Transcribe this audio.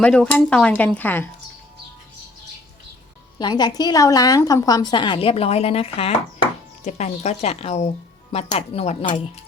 มาดูขั้นตอนกันค่ะ หลังจากที่เราล้างทำความสะอาดเรียบร้อยแล้วนะคะ เจปันก็จะเอามาตัดหนวดหน่อย